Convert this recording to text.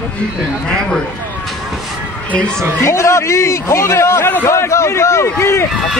Ethan Maverick. Keep it up, E! Keep it up! Go, go, go! Get it, get it.